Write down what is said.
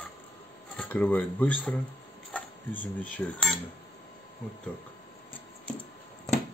Открывает быстро и замечательно. Вот так.